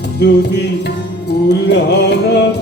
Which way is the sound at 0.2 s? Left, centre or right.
Left.